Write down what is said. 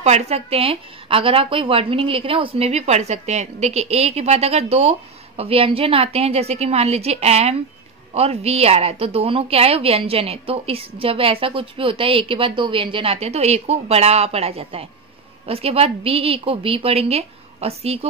पढ़ सकते हैं। अगर आप कोई वर्ड मीनिंग लिख रहे हैं उसमें भी पढ़ सकते हैं। देखिए ए के बाद अगर दो व्यंजन आते हैं, जैसे कि मान लीजिए एम और वी आ रहा है, तो दोनों क्या है, व्यंजन है। तो इस जब ऐसा कुछ भी होता है, ए के बाद दो व्यंजन आते हैं तो ए को बड़ा पढ़ा जाता है। उसके बाद बी ई को बी पढ़ेंगे और सी को।